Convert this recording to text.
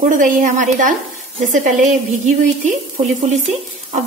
उड़ गई है हमारी दाल, जैसे पहले भीगी हुई थी फूली फूली सी, अब।